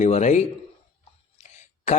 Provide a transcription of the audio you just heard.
வரை.